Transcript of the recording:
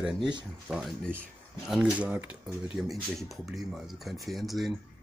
Nicht, war eigentlich angesagt, aber die haben irgendwelche Probleme, also kein Fernsehen.